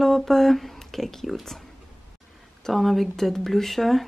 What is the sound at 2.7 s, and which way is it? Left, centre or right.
Speech, centre.